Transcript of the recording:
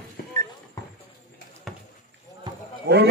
4.